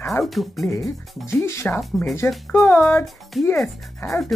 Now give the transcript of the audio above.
How to play G sharp major chord. Yes, how to